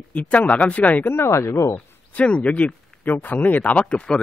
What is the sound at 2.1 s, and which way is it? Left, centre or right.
Speech, left.